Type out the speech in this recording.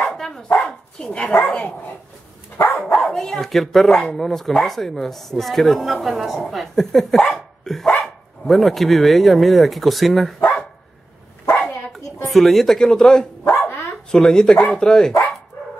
Estamos chingada. Aquí el perro no nos conoce y nos quiere. No conoce, pues. Bueno, aquí vive ella, mire, aquí cocina. ¿Su leñita quién lo trae? ¿Ah? ¿Su leñita quién lo trae?